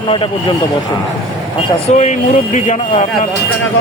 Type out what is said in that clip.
9টা পর্যন্ত বসে। আচ্ছা, সো এই মুরব্বী আপনার।